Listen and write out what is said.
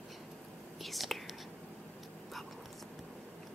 Easter bubbles.